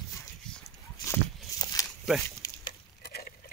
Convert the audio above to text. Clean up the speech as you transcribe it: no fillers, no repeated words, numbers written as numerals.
Beh.